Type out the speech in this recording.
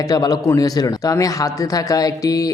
একটা ভালো কোনিও ছিল না। তো আমি হাতে থাকা একটি